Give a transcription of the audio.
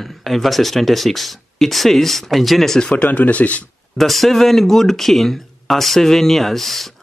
In verses 26, it says in Genesis 41:26, the 7 good kine are 7 years,